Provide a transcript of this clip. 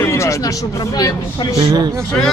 Нашу проблему. Хорошо.